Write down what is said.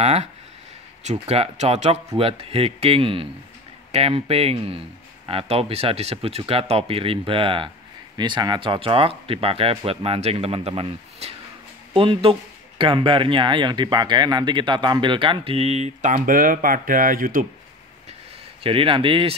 Juga cocok buat hiking, camping, atau bisa disebut juga topi rimba. Ini sangat cocok dipakai buat mancing teman-teman. Untuk gambarnya yang dipakai nanti kita tampilkan di tabel pada YouTube. Jadi nanti